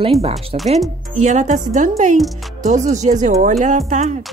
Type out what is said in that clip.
Lá embaixo, tá vendo? E ela tá se dando bem. Todos os dias eu olho, ela tá